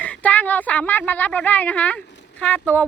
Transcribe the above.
จ้างเราสามารถมารับเราได้นะคะ ค่าตัว